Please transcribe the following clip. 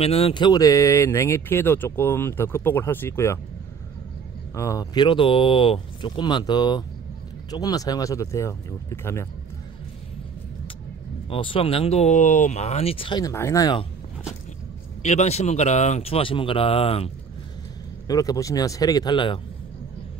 는 겨울에 냉해 피해도 조금 더 극복을 할 수 있고요. 비료도 조금만 사용하셔도 돼요. 이렇게 하면 수확량도 많이 차이는 많이 나요. 일반 심은 거랑 주화 심은 거랑 이렇게 보시면 세력이 달라요.